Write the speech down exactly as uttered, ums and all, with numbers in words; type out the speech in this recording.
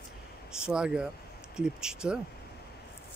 Слага клипчета.